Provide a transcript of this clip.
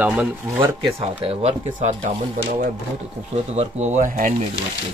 दामन वर्क के साथ है, वर्क के साथ दामन बना हुआ है, बहुत खूबसूरत वर्क हुआ हुआ है, हैंडमेड वर्क है।